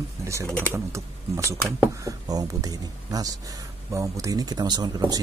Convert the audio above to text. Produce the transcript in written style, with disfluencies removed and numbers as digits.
Jadi saya gunakan untuk memasukkan bawang putih ini. Nah, bawang putih ini kita masukkan ke dalam sini.